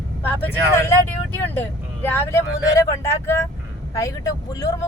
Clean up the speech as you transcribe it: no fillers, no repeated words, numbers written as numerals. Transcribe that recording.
പാപ്പച്ചിക്ക് നല്ല ഡ്യൂട്ടി ഉണ്ട്. രാവിലെ 3 വരെ കൊണ്ടാക്കുക, വൈകിട്ട് പുല്ലൂർ.